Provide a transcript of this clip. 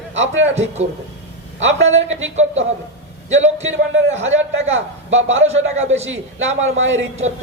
আপনারা ঠিক করবেন, আপনাদেরকে ঠিক করতে হবে যে লক্ষ্মীর ভান্ডারের 1000 টাকা বা 1200 টাকা বেশি না আমার মায়ের ইজ্জত।